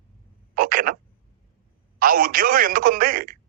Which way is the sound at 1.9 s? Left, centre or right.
Right.